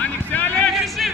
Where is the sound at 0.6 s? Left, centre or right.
Centre.